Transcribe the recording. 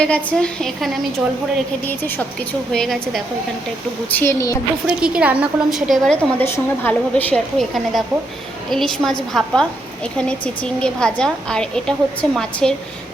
হয়ে গেছে, এখানে আমি জল ভরে রেখে দিয়েছি, সব কিছু হয়ে গেছে। দেখো এখানটা একটু গুছিয়ে নিয়ে দুপুরে কী কী রান্না করলাম সেটা এবারে তোমাদের সঙ্গে ভালোভাবে শেয়ার করি। এখানে দেখো ইলিশ মাছ ভাপা, এখানে চিচিঙ্গে ভাজা, আর এটা হচ্ছে মাছের